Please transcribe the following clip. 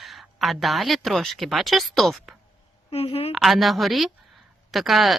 А далі трошки, бачиш стовп? Угу. А на горі така.